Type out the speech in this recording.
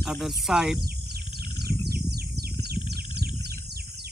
Other side.